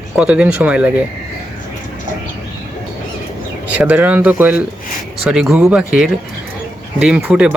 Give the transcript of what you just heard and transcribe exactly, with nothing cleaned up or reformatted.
কতদিন সময় লাগে? সাধারণত কোয়েল সরি ঘুঘু পাখির ডিম ফুটে।